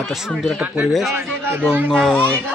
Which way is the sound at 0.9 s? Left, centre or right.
Centre.